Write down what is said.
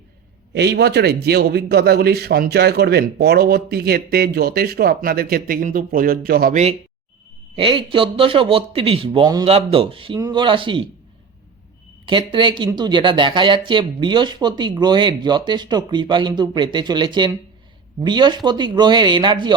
এই বছরে যে অভিজ্ঞতাগুলি সঞ্চয় করবেন পরবর্তী ক্ষেত্রে যথেষ্ট আপনাদের ক্ষেত্রে কিন্তু প্রযোজ্য হবে। এই 1432 বঙ্গাব্দ সিংহ রাশি ক্ষেত্রে কিন্তু যেটা দেখা যাচ্ছে, বৃহস্পতি গ্রহের যথেষ্ট কৃপা কিন্তু পেতে চলেছেন। বৃহস্পতি গ্রহের এনার্জি।